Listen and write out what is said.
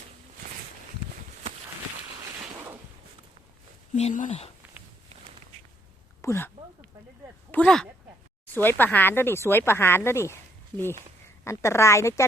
แม่นบ่น่ะ พุ้นน่ะ พุ้นน่ะ สวยประหารแล้วนี่ สวยประหารแล้วนี่ นี่ อันตรายนะจ๊ะ